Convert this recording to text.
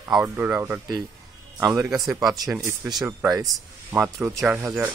Outdoor রাউটারটি আমাদের কাছে পাচ্ছেন স্পেশাল প্রাইস মাত্র 4100।